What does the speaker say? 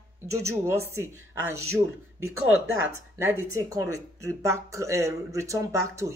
Juju Austin and Yul. Because that, na the thing come return back to.